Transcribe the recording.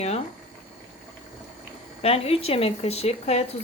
Ben 3 yemek kaşığı kaya tuzu.